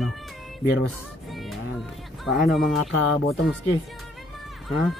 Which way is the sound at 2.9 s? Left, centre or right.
Left.